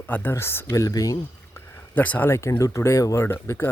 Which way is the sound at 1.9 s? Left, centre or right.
Left.